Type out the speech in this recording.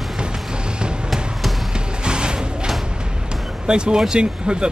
Thanks for watching. Hope that